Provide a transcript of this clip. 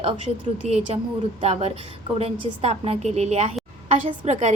अक्षय तृतीयेच्या मुहूर्तावर कवड्यांची स्थापना केलेली आहे. अशाच प्रकारे.